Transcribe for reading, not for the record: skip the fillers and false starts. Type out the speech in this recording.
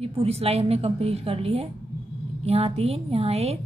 ये पूरी सिलाई हमने कंप्लीट कर ली है। यहाँ 3, यहाँ 1।